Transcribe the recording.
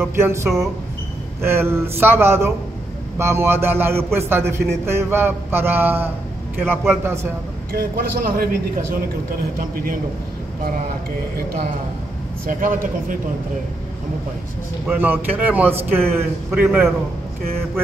Yo pienso el sábado vamos a dar la respuesta definitiva para que la puerta se abra. ¿Cuáles son las reivindicaciones que ustedes están pidiendo para que se acabe este conflicto entre ambos países? Bueno, queremos que primero que